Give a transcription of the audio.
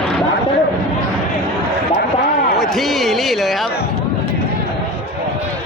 โอ้ยที่รี่เลยครับ